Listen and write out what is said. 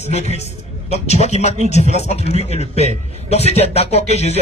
Le Christ. Donc tu vois qu'il marque une différence entre lui et le Père. Donc si tu es d'accord que Jésus